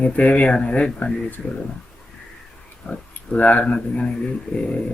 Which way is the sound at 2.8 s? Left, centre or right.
Centre.